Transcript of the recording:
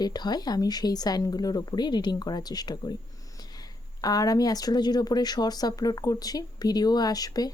হয়, আমি সেই সাইনগুলোর ওপরেই রিডিং করার চেষ্টা করি। আর আমি অ্যাস্ট্রোলজির ওপরে শর্টস আপলোড করছি, ভিডিও আসবে।